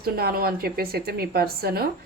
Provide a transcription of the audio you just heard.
అని చెప్పేసి అయితే మీ పర్సన్.